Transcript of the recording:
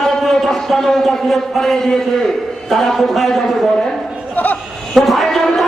10টা নৌকা ফেরত ফালিয়ে দিয়েছে, তারা কোথায় যাবে বলেন? কোথায় যাবে?